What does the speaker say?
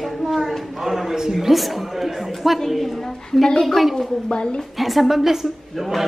Si Bliss, what? Maligo ko balik. Sa ba, Bliss?